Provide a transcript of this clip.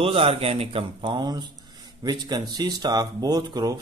Those organic compounds which consist of both groups.